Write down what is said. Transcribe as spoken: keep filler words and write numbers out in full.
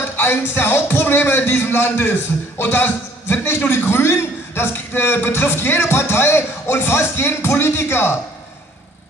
Eins der Hauptprobleme in diesem Land ist. Und das sind nicht nur die Grünen, das äh, betrifft jede Partei und fast jeden Politiker.